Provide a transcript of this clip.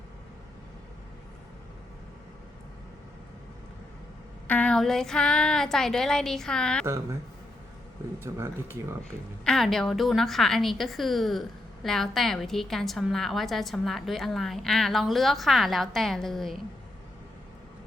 อ้าวเลยค่ะ จ่ายด้วยอะไรดีคะ เติมไหม หรือชำระที่ QR Pay อ้าวเดี๋ยวดูนะคะ อันนี้ก็คือแล้วแต่วิธีการชำระว่าจะชำระด้วยอะไร ลองเลือกค่ะ แล้วแต่เลย